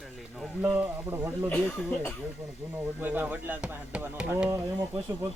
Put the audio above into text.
વડલો, આપણો વડલો દેશી હોય, કોઈ પણ જૂનો વડલો હોય વડલા પાસે દવા નો તો એમાં પશુ પક્ષી.